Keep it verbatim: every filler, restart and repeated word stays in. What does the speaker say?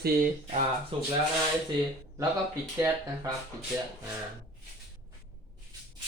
ซีอ่าสุกแล้วนะ FC แล้วก็ปิดแก๊สนะครับปิดแก๊สอ่า